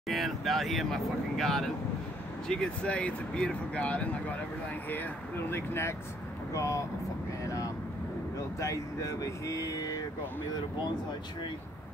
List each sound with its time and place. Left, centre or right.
0.1 s speech: centre; by 5.9 s left
6.5 s speech: left